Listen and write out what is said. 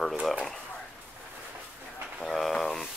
Heard of that one.